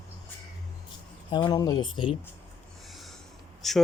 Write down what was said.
Hemen onu da göstereyim.